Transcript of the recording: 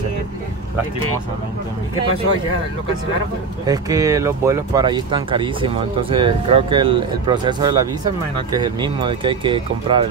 Lastimosamente. ¿Qué pasó allá? ¿Lo cancelaron? Es que los vuelos para allí están carísimos, entonces creo que el proceso de la visa, me imagino que es el mismo, de que hay que comprar.